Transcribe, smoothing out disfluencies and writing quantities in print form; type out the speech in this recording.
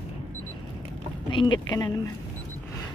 Nainggit ka na naman.